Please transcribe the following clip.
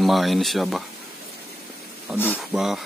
Main si Abah. Aduh, Bah.